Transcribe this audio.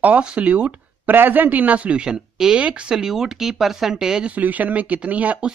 Of solute present in a solution, एक solute की percentage solution में कितनी है।